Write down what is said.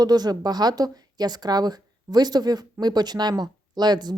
Дуже багато яскравих виступів. Ми починаємо. Let's